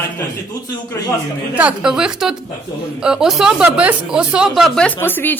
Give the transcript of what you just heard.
Конституції України. Так, ви хто? Так, все, Володимир. Особа без посвідчення.